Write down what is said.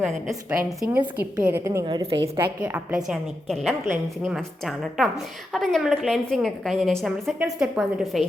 വന്നിട്ട് cleansing skip ചെയ്തിട്ട് നിങ്ങളൊരു face pack apply ചെയ്യാൻ നിൽക്കെല്ലാം, ക്ലെൻസിങ് മസ്റ്റാണ് കേട്ടോ. അപ്പം നമ്മൾ ക്ലെൻസിങ് ഒക്കെ കഴിഞ്ഞതിന് ശേഷം നമ്മൾ സെക്കൻഡ് സ്റ്റെപ്പ് വന്നിട്ട് ഫേസ്